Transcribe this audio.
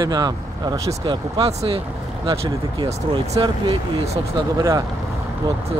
Время рашистской оккупации начали такие строить церкви, и, собственно говоря, вот.